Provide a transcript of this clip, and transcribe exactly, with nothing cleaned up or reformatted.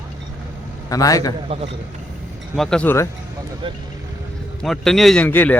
का नाही का? मकासूर आहे. मोठं नियोजन केले.